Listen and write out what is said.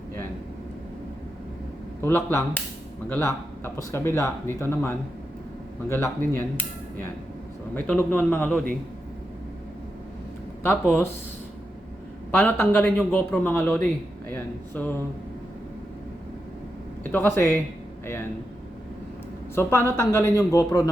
Ayan. Tulak lang, magalock. Tapos kabila, dito naman, magalock din yan. Ayan. So, may tunog naman, mga lodi. Tapos, paano tanggalin yung GoPro, mga lodi? Ayan. So, ito kasi, ayan. So, paano tanggalin yung GoPro?